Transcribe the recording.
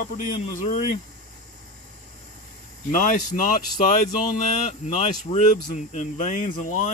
Property in Missouri. Nice notch sides on that. Nice ribs and veins and lines.